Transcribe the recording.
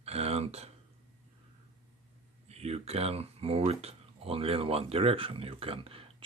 And you can move it only in one direction. You can